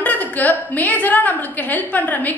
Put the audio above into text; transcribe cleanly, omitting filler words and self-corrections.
பண்றதுக்கு மேஜரா நம்மளுக்கு ஹெல்ப் பண்ற.